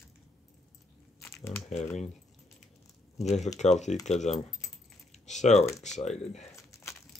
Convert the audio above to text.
I'm having difficulty because I'm so excited.